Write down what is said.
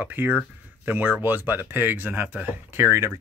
Up here than where it was by the pigs and have to carry it every